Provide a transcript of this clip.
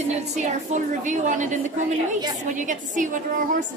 And you'll see our full review on it in the coming weeks when you get to see whether our horses.